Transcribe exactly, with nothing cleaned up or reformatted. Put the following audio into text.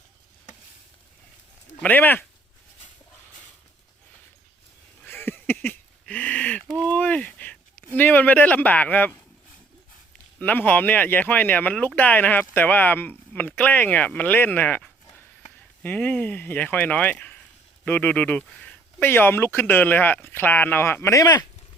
มานี่มา โอ้ย นี่มันไม่ได้ลำบากนะครับ น้ำหอมเนี่ยยายห้อยเนี่ยมันลุกได้นะครับ แต่ว่ามันแกล้งอ่ะ มันเล่นนะฮะ เฮ้ยยายห้อยน้อย ดูดูดูดู ไม่ยอมลุกขึ้นเดินเลยฮะ คลานเอาฮะ มานี่มา